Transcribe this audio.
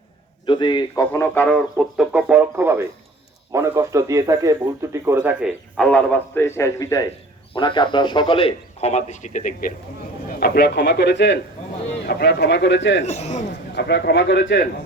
যদি কখনো কারোর প্রত্যক্ষ পরোক্ষভাবে মনে কষ্ট দিয়ে থাকে, ভুল ত্রুটি করে থাকে, আল্লাহর বাস্তে শেষ বিদায় ওনাকে আপনারা সকলে ক্ষমা দৃষ্টিতে দেখবেন। আপনারা ক্ষমা করেছেন? আপনারা ক্ষমা করেছেন? আপনারা ক্ষমা করেছেন?